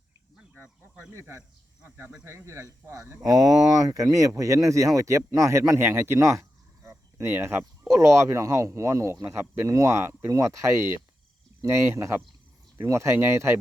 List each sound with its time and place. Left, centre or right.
1.1 s speech: right
3.2 s speech: right
7.3 s speech: right